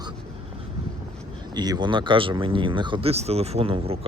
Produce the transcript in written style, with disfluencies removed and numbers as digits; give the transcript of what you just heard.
І вона каже мені: "Не ходи з телефоном в руках".